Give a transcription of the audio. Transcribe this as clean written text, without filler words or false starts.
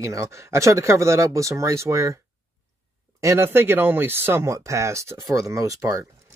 You know, I tried to cover that up with some racewear, and I think it only somewhat passed for the most part.